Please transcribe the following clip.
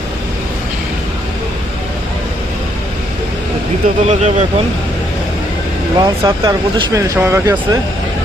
দ্বিতীয় তলা যাবো এখন। লঞ্চ ছাড়তে আর 25 মিনিট সময় বাকি আছে।